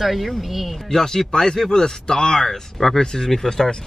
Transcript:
You're mean. Yo, she fights me for the stars. Rock, paper, scissors me for the stars.